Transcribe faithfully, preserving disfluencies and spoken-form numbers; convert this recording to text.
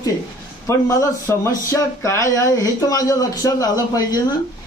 ते पण मला समस्या काय आहे हे तर माझ्या लक्षात आलं पाहिजे ना.